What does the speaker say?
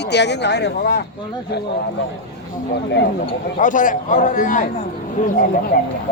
แตกยังหลายเลยเพราะว่า เอาเท่าไหร่เอาเท่าไหร่